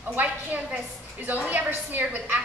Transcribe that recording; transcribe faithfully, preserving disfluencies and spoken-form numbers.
A white canvas is only ever smeared with